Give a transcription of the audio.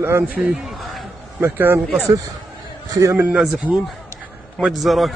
الآن في مكان القصف، خيام النازحين، مجزرة.